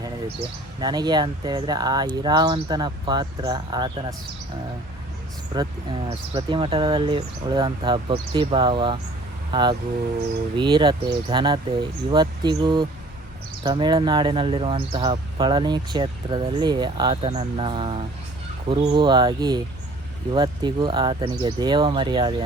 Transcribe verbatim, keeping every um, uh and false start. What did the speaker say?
ಹೆಣೆದಿದ್ದೆ. ನನಗೆ ಅಂತೇಳಿದರೆ ಆ ಇರಾವಂತನ ಪಾತ್ರ, ಆತನ ಸ್ಮೃತಿ ಸ್ಮೃತಿ ಮಠದಲ್ಲಿ ಉಳಿದಂತಹ ಭಕ್ತಿಭಾವ ಹಾಗೂ ವೀರತೆ, ಘನತೆ ಇವತ್ತಿಗೂ ತಮಿಳುನಾಡಿನಲ್ಲಿರುವಂತಹ ಪಳನಿ ಕ್ಷೇತ್ರದಲ್ಲಿ ಆತನನ್ನು ಕುರುಹುವಾಗಿ ಇವತ್ತಿಗೂ ಆತನಿಗೆ ದೇವ ಮರ್ಯಾದೆ.